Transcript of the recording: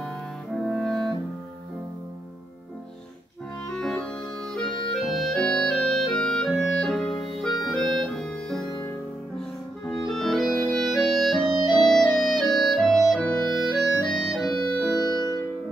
(no speech)